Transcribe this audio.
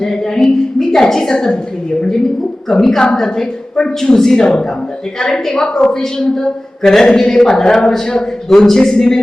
येते आणि मी त्याचीच आता भुकेली आहे. म्हणजे मी खूप कमी काम करते, पण चुझी राहून काम करते, कारण तेव्हा प्रोफेशन होतं, करत गेले 15 वर्ष, 200 सिनेमे.